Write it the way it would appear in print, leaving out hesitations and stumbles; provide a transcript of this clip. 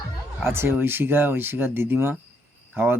আছে ঐশিকা, ঐশিকার দিদিমা। খাওয়া।